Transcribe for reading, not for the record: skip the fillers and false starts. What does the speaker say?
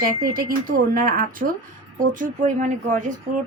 দেখো এটা কিন্তু ওড়নার আঁচল, প্রচুর পরিমাণে গর্জিয়াস, পুরো।